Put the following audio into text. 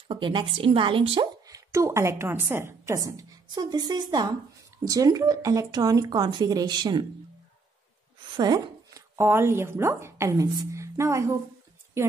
Okay, next in valence shell, 2 electrons are present. So this is the general electronic configuration for all F block elements. Now I hope you